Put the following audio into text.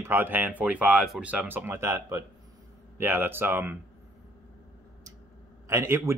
Probably paying 45, 47, something like that. But yeah, that's and it would